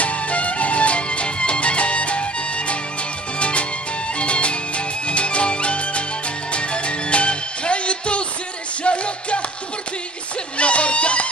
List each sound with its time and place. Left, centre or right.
0.0 s music: left
10.6 s music: left